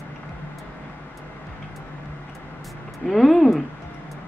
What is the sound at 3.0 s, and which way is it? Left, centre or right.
Speech, centre.